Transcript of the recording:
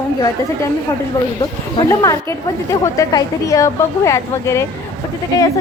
घेऊया, त्यासाठी आम्ही हॉटेल बघत होतो. म्हटलं मार्केट पण तिथे होतं काहीतरी, बघूयात वगैरे, पण तिथे काही असं.